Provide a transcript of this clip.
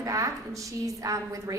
Back, and she's with